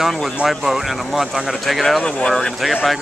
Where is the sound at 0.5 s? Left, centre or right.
Centre.